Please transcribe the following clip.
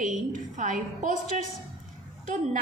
Paint 5 posters. तो।